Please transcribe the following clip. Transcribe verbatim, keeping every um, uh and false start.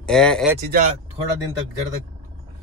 ए ए चीजा थोड़ा दिन तक जब तक।